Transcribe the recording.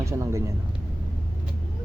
Siya ng ganyan.